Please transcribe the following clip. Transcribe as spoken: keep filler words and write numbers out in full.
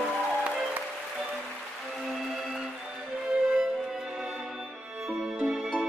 (no speech)